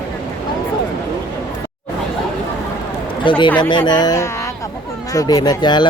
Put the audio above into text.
โชคดีนะแม่นะ ขอบพระคุณมาก โชคดีนะจ๊ะแล้ว